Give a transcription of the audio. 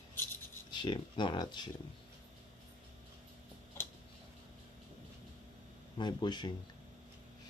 Shim. No, not shim. My bushing.